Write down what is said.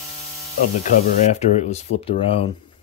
of the cover after it was flipped around.